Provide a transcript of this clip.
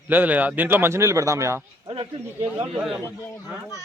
లేదు లేదా, దీంట్లో మంచినీళ్ళు పెడదాం యా.